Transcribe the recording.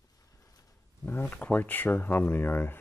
Not quite sure how many I